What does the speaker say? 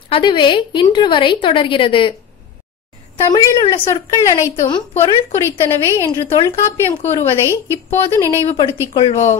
அதுவே இன்று வரை தொடர்கிறது. தமிழில் உள்ள சொற்கள் அனைத்தும் பொருள் குறித்தனவே என்று தொல்காப்பியம் கூறுவதை இப்போது நினைவுபடுத்திக் கொள்வோம்.